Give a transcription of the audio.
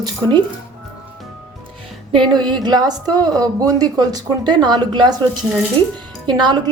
కొలుచుకుని నేను ఈ గ్లాస్తో బూందీ కొలుచుకుంటే 4 గ్లాసులు వచ్చిందండి. ఈ 4.